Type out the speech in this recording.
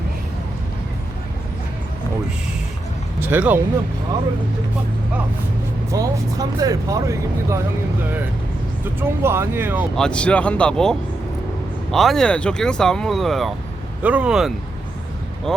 어이씨. 제가 오면 바로 이렇게 빡, 어? 3대1 바로 이깁니다, 형님들. 저 쫀 거 아니에요. 아, 지랄한다고? 아니에요. 저 갱스터 안 무서워요. 여러분.